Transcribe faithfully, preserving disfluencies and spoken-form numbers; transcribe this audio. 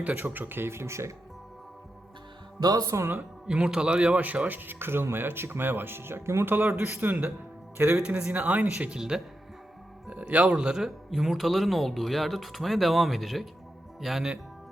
De çok çok keyifli bir şey. Daha sonra yumurtalar yavaş yavaş kırılmaya, çıkmaya başlayacak. Yumurtalar düştüğünde kerevitiniz yine aynı şekilde yavruları yumurtaların olduğu yerde tutmaya devam edecek. Yani.